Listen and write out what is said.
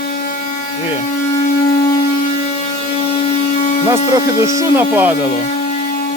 У нас трохи дощу нападало.